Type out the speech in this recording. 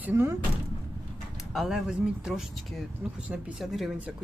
Ціну, але візьміть трошечки, ну, хоч на 50 гривень.